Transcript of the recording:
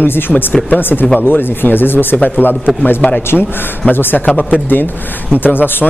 Existe uma discrepância entre valores, enfim, às vezes você vai para o lado um pouco mais baratinho, mas você acaba perdendo em transações.